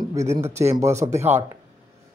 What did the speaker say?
Within the chambers of the heart.